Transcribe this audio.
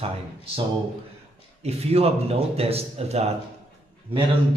Time. So, if you have noticed that meron